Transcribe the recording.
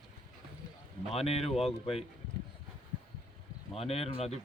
మానేరు వాగుపై, మానేరు నది.